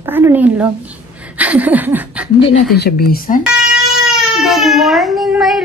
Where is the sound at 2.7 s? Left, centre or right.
Left.